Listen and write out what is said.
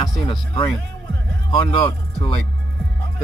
I seen a spring. Hot dog to like.